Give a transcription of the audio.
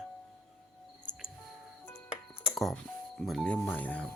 กรอบเหมือนเลี่ยมใหม่นะครับ